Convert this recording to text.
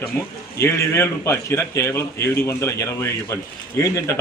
7,000 రూపాయలు చీర కేవలం 720 రూపాయలు. ఏంటంటే.